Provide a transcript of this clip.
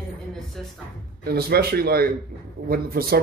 In the system. And especially like when for some